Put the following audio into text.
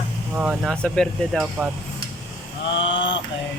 Oh, nasa berde dapat. Okay.